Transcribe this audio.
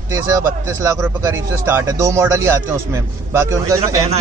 30 या 32 लाख रुपए करीब से स्टार्ट है। दो मॉडल ही आते हैं उसमें, बाकी उनका जो।